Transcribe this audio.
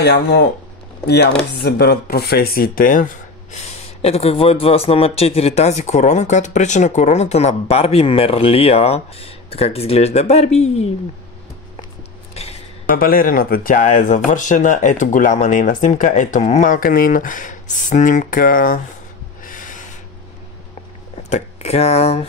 Явно се съберат професиите. Ето какво идва с номер 4. Тази корона, която прилича на короната на Барби Мерлия. Така как изглежда Барби. Балерината, тя е завършена. Ето голяма нейна снимка, ето малка нейна снимка. Така.